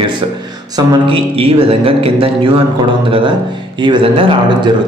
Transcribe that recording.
So మనకి ఈ విధంగా కింద న్యూ అని కూడా ఉంది కదా, ఈ విధంగా రావడం జరుగుతుంది.